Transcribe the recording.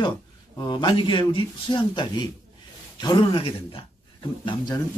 만약에 우리 수양딸이 결혼을 하게 된다. 그럼 남자는